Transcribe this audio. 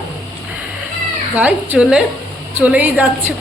যাই চলেই যাচ্ছে।